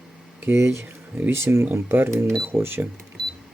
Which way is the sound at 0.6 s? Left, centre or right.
Right.